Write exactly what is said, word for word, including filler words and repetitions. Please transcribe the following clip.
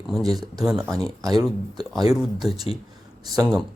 म्हणजेच धन आणि आयुर्वृद्ध आयुर्वृद्धची संगम.